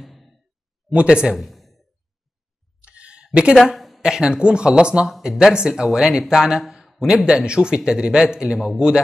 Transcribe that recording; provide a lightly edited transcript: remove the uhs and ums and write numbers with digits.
متساوي. بكده إحنا نكون خلصنا الدرس الأولاني بتاعنا، ونبدأ نشوف التدريبات اللي موجودة.